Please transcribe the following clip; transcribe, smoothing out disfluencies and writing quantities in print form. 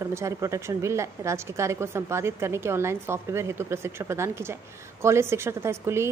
कर्मचारी protection bill लाए। राजकीय कार्य को संपादित करने के ऑनलाइन सॉफ्टवेयर हेतु प्रशिक्षण प्रदान की जाए। कॉलेज शिक्षण तथा स्कूली।